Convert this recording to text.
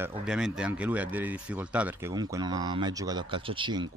Ovviamente anche lui ha delle difficoltà perché comunque non ha mai giocato a calcio a 5.